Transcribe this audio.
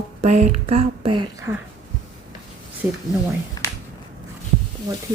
898ค่ะ 10 หน่วย งวดที่